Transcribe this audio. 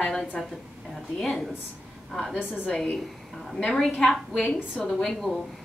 Highlights at the ends. This is a memory cap wig, so the wig will